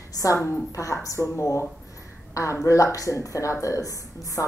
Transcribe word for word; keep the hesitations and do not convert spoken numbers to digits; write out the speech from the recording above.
Some perhaps were more um, reluctant than others, and some.